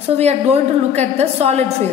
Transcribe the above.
So we are going to look at the solid phase.